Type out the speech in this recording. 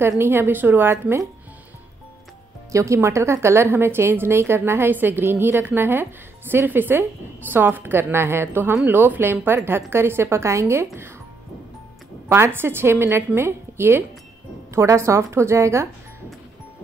करनी है अभी शुरुआत में, क्योंकि मटर का कलर हमें चेंज नहीं करना है, इसे ग्रीन ही रखना है, सिर्फ इसे सॉफ्ट करना है। तो हम लो फ्लेम पर ढककर इसे पकाएंगे। 5 से 6 मिनट में ये थोड़ा सॉफ्ट हो जाएगा।